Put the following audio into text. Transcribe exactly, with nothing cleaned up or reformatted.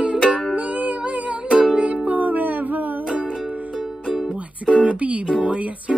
Love me, will you love me forever? What's it gonna be, boy? Yes or